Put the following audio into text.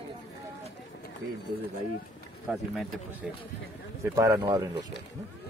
Sí, entonces ahí fácilmente pues se paran o abren los suelos, ¿no?